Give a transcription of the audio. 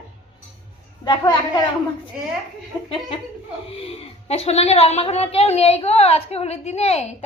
দেখো একটা রং মাখছে। সোনাকে রং মাখানোর কেউ নেই গো আজকে হোলির দিনে।